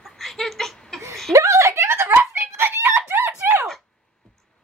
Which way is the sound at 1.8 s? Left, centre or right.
Right.